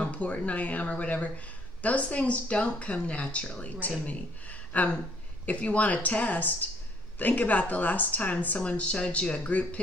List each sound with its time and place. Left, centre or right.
0.0 s speech: left